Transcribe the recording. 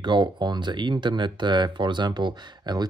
Go on the internet, for example, and